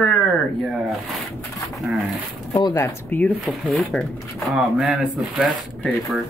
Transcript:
Rare. Yeah. All right. Oh, that's beautiful paper. Oh, man, it's the best paper.